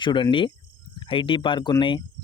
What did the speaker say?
చూడండి, IT park ఉన్నాయి.